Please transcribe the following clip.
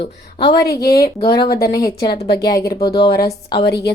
ಅವರಿಗೆ ಗೌರವಧನ ಹೆಚ್ಚಳದ ಬಗ್ಗೆ ಆಗಿರ್ಬೋದು, ಅವರಿಗೆ.